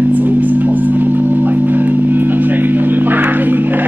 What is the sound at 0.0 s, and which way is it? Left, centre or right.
Music, right.